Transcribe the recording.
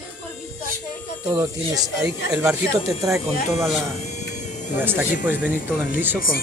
Todo tienes ahí, el barquito te trae con toda la... Mira, hasta aquí puedes venir todo en liso con